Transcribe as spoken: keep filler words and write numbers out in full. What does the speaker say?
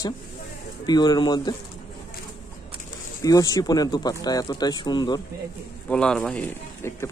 পিওরের মধ্যে, পিওর শিফনের দুপাট্টা, এতটাই সুন্দর বলার বাহিরে দেখতে।